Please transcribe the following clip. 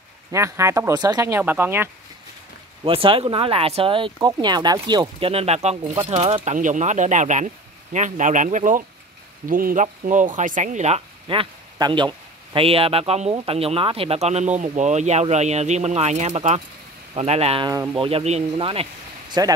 Nha, hai tốc độ xới khác nhau bà con nha. Và xới của nó là xới cốt nhào đảo chiều, cho nên bà con cũng có thể tận dụng nó để đào rãnh nha, đào rãnh quét luống, vung gốc ngô khoai sắn gì đó nha, tận dụng. Thì bà con muốn tận dụng nó thì bà con nên mua một bộ dao rời riêng bên ngoài nha bà con. Còn đây là bộ dao riêng của nó này, xới đảo.